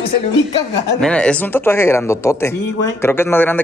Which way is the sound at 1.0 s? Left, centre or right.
Centre.